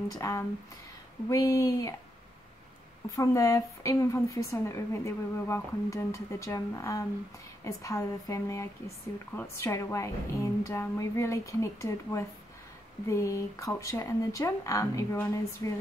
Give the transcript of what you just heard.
And we, even from the first time that we went there, we were welcomed into the gym as part of the family, I guess you would call it, straight away. And we really connected with the culture in the gym. Everyone is really